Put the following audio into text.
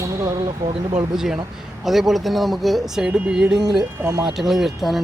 3 കളറുള്ള ഫോഗിന്റെ ബൾബ് ചെയ്യണം. അതേപോലെ തന്നെ നമുക്ക് സൈഡ് ബീഡിങ്ങിൽ മാറ്റങ്ങൾ വരുത്താനുണ്ട്.